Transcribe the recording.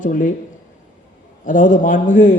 சொல்லி, அதாவது மாண்புமிகு.